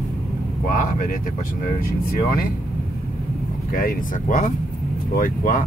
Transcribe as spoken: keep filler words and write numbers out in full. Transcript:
Qua, vedete, qua sono le recinzioni. Ok, inizia qua, poi qua.